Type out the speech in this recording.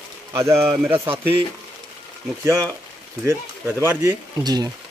आज मेरा साथी मुखिया सुधीर रजवार जी। जी।